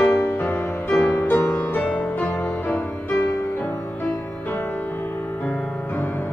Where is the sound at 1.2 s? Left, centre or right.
Left.